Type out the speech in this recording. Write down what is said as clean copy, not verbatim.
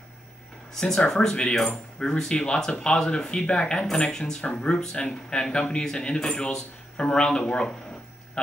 Since our first video, we've received lots of positive feedback and connections from groups and companies and individuals from around the world.